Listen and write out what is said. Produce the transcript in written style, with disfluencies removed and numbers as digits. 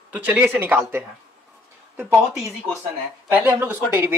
तो चलिए इसे निकालते हैं। तो बहुत ही इजी क्वेश्चन है। पहले हम लोग इसको डेरिवेट।